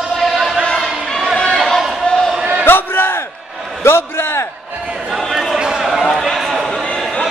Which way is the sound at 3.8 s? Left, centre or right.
Left.